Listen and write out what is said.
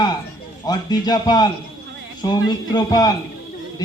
Adrija Pal, Soumitra Pal.